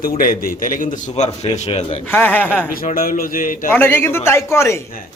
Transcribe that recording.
উড়াই দিই, তাহলে কিন্তু সুপার ফ্রেশ হয়ে যায়। হ্যাঁ হ্যাঁ হ্যাঁ বিষয়টা হলো যে এটা অনেকে কিন্তু তাই করে। হ্যাঁ।